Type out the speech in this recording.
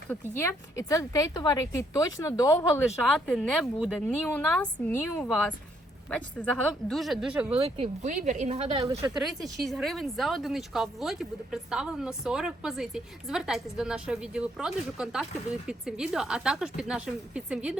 Тут є, і це той товар, який точно довго лежати не буде ні у нас, ні у вас. Бачите, загалом дуже-дуже великий вибір. І нагадаю, лише 36 гривень за одиничку, а в лоті буде представлено 40 позицій. Звертайтесь до нашого відділу продажу, контакти будуть під цим відео, а також під цим відео.